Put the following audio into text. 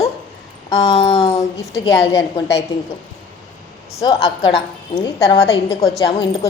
Gift gallery అనుకుంటా I think. So అక్కడ ఉంది. తర్వాత ఇంటికి వచ్చాము. ఇంటికి.